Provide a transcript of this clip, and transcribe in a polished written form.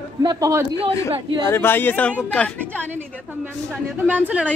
मैं पहुंच गई और ये बैठी रह। अरे भाई ये सब हमको मैम ने जाने नहीं दिया था, मैम ने जाने दिया था, मैम से लड़ाई।